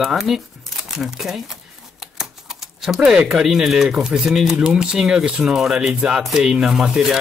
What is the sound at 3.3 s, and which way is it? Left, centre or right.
Speech, centre.